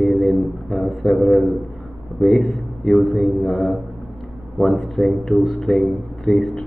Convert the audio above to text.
In several ways using one string, two string, three string.